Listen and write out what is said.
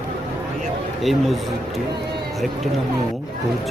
এই মসজিদটি আরেকটি নামেও পরিচিত।